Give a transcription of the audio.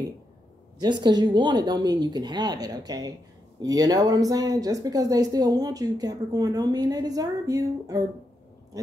Just because you want it don't mean you can have it, okay? You know what I'm saying? Just because they still want you, Capricorn, don't mean they deserve you. Or